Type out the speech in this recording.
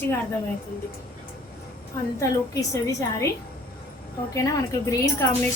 అర్థమవుతుంది, అంత లుక్ ఇస్తుంది శారీ. ఓకేనా? మనకు గ్రీన్ కాంబినేషన్.